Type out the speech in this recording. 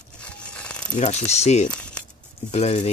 You'd actually see it blow